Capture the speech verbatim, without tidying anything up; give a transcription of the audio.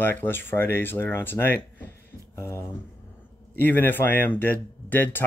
Lackluster Fridays later on tonight. Um, even if I am dead, dead tired.